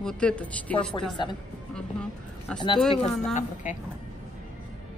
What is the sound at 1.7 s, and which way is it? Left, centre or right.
Speech, centre.